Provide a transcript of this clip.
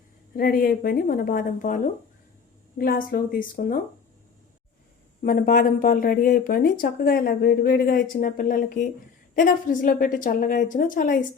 Ready అయిపోయినాయి మన బాదం పాలు. గ్లాస్లోకి తీసుకుందాం. మన బాదం పాలు రెడీ అయిపోయినాయి. చక్కగా ఇలా వేడివేడిగా ఇచ్చిన పిల్లలకి లేదా ఫ్రిడ్జ్లో పెట్టి చల్లగా ఇచ్చినా చాలా ఇష్టం.